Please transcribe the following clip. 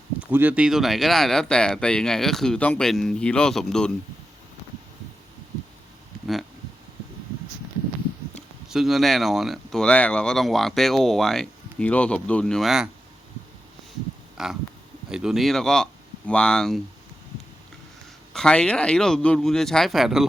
คุณจะตีตัวไหนก็ได้แล้วแต่ยังไงก็คือต้องเป็นฮีโร่สมดุล นะ ซึ่งก็แน่นอนตัวแรกเราก็ต้องวางเตโอไว้ฮีโร่สมดุลใช่ไหม อ่ะไอตัวนี้เราก็วาง ใครก็ได้ฮีโร่สมดุลคุณจะใช้แฝดน